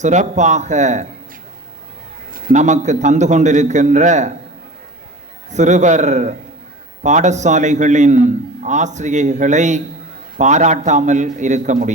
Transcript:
சிறப்பாக நமக்கு தந்து கொண்டிருக்கின்ற சிறுவர் பாடசாலைகளின் ஆசிரியர்களை பாராட்டாமல் இருக்க முடியும்.